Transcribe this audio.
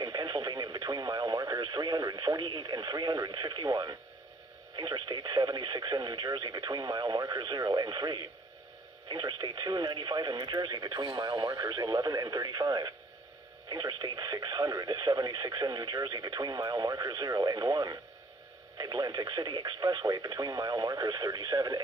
In Pennsylvania between mile markers 348 and 351. Interstate 76 in New Jersey between mile markers 0 and 3. Interstate 295 in New Jersey between mile markers 11 and 35. Interstate 676 in New Jersey between mile markers 0 and 1. Atlantic City Expressway between mile markers 37